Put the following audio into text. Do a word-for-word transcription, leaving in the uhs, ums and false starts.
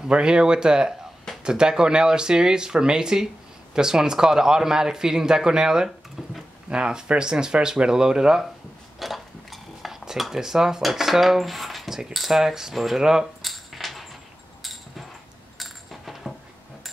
We're here with the, the Deco Nailer series for Meiti. This one's called the Automatic Feeding Deco Nailer. Now, first things first, we're gonna load it up. Take this off like so. Take your tacks, load it up.